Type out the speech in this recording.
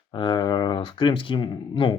Кримський, ну,